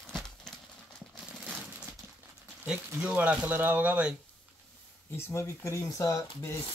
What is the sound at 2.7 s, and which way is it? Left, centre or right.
Speech, centre.